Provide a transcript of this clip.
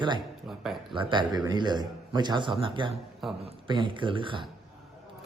เท่าไหร่ 108 108เป็นวันนี้เลย เมื่อเช้าสอบหนักยัง สอบแล้ว เป็นไงเกินหรือขาด